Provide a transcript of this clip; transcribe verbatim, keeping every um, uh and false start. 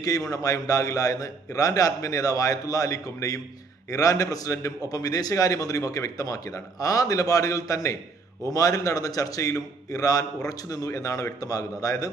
അമേരിക്കയുമായി ഉണ്ടാകില്ല എന്ന് ഇറാന്റെ ആത്മീയ നേതാവ് ആയത്തുള്ള അലി ഖൊംനയും ഇറാന്റെ പ്രസിഡന്റും ഒപ്പം വിദേശകാര്യമന്ത്രിയും ഒക്കെ വ്യക്തമാക്കിയതാണ്. ആ നിലപാടുകൾ തന്നെ ഒമാനിൽ നടന്ന ചർച്ചയിലും ഇറാൻ ഉറച്ചുനിന്നു എന്നാണ് വ്യക്തമാകുന്നത്. അതായത്.